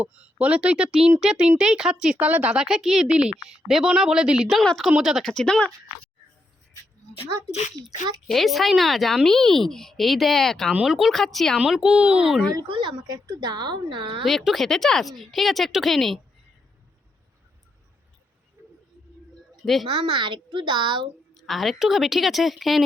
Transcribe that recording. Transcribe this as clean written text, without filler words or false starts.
বলে তুই তো তিনটে তিনটেই খাচ্ছিস, তাহলে দাদাকে কি দিলি? দেবো না বলে দিলি। দাঁড়া, তোকে মজা দেখাচ্ছি, দাঁড়া। মা, তুমি কি খাচ্ছ? এই সাইনাজ, আমি এই দেখ আমলকুল খাচ্ছি, আমলকুল। আমলকুল আমাকে একটু দাও না। তুই একটু খেতে চাস? ঠিক আছে, একটু খেয়ে নে। দে। মামা, আর একটু দাও। আর একটু খাবি? ঠিক আছে, খেয়ে নে।